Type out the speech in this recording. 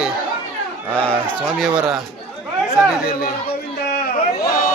ಸ್ವಾಮಿಯವರ ಸನ್ನಿಧಿಯಲ್ಲಿ.